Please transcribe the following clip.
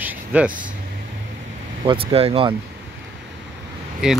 This, what's going on in